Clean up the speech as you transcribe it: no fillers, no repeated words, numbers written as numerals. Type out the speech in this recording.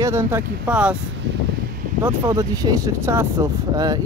Jeden taki pas dotrwał do dzisiejszych czasów.